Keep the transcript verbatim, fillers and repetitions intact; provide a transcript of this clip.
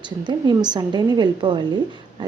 వచ్చింది. మేము సండేని వెళ్ళిపోవాలి.